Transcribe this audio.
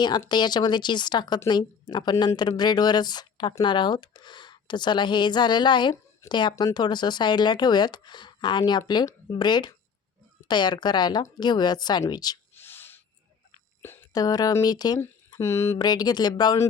आत्ता याच्यामध्ये चीज टाकत नाही, आपण नंतर ब्रेडवरच टाकणार आहोत. तर चला, हे झालेलं आहे, ते आपण थोडंसं साईडला ठेवूयात आणि आपले ब्रेड तयार करायला घेऊयात सँडविच. तर मी इथे ब्रेड घेतले, ब्राऊन.